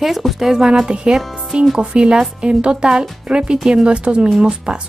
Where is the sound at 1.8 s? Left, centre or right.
Right.